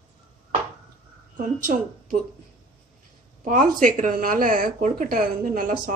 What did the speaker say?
கொஞ்சம் உப்பு. பால் சேர்க்குறதுனால கொழுக்கட்டை வந்து நல்லா.